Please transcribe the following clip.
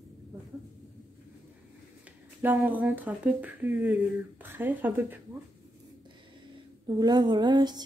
Voilà. Là, on rentre un peu plus près, enfin un peu plus loin. Donc là, voilà,